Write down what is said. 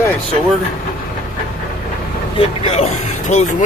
Okay, so we're good to go. Close the window.